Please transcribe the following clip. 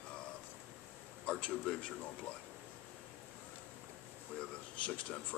Our two bigs are going to play. We have a 6'10"